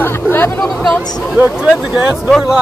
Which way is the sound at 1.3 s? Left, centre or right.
Centre.